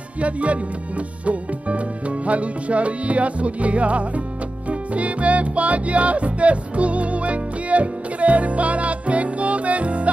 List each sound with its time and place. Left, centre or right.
0.2 s speech: right
4.6 s music: right